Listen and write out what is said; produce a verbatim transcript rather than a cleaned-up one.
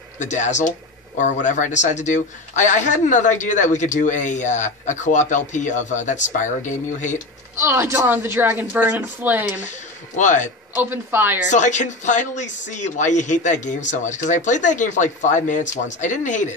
The Dazzle, or whatever I decide to do. I, I had another idea that we could do a, uh, a co-op L P of uh, that Spyro game you hate. Oh, Dawn the Dragon burn in flame. What? Open fire. So I can finally see why you hate that game so much, because I played that game for like five minutes once. I didn't hate it.